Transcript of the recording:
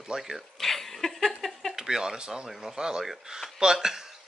Like it. To be honest, I don't even know if I like it. But.